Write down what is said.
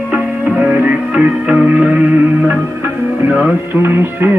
हर एक तमन्ना ना तुमसे।